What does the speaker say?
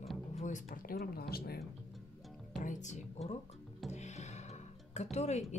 Вы с партнером должны пройти урок, который